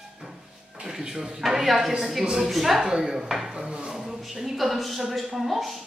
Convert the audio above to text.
Takie ćwiartki. Ale jakie? Takie grubsze? Dosyć Duże, tak, ja. Tak, no. Grubsze. Nikodem, przyszedłeś pomóż?